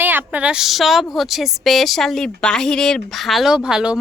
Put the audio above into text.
আপনারা সব হচ্ছে স্পেশালি বাহিরের ভালো ভালো।